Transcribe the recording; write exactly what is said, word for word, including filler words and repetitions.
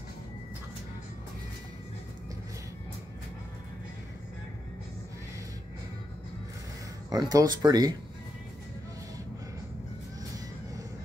Aren't those pretty?